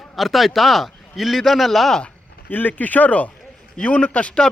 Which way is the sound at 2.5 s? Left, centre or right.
Left.